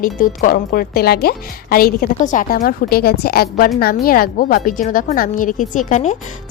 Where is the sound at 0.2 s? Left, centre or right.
Left.